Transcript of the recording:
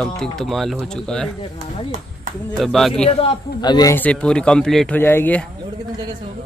Something तो माल हो चुका है, तो बाकी अब यहीं से पूरी कंप्लीट हो जाएगी।